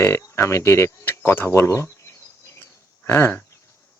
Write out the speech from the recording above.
আমি ডিরেক্ট কথা বলবো। হ্যাঁ।